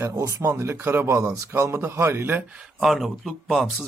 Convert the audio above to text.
Yani Osmanlı ile kara bağlantısı kalmadı. Haliyle Arnavutluk bağımsız.